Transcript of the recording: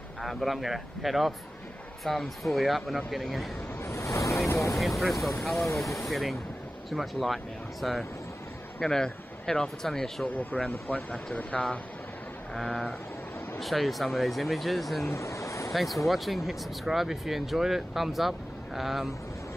But I'm going to head off. Sun's fully up. We're not getting any more interest or colour. We're just getting too much light now. So I'm going to head off. It's only a short walk around the point back to the car. Show you some of these images, and thanks for watching. Hit subscribe if you enjoyed it. Thumbs up.